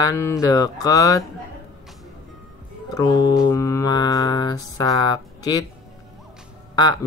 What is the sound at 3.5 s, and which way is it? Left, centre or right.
Mantra, centre.